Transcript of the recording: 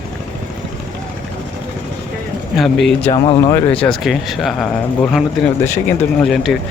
জামাল 9 রয়েছে আজকে বোরহানউদ্দিনের উদ্দেশ্যে, কিন্তু নৌযানটির।